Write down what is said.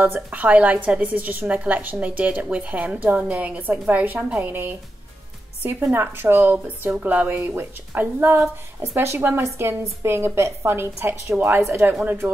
Highlighter. This is just from their collection they did with him. Stunning. It's like very champagne-y. Super natural, but still glowy, which I love, especially when my skin's being a bit funny texture-wise. I don't want to draw